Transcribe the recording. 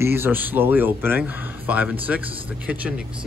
These are slowly opening, 5 and 6. This is the kitchen. You can see.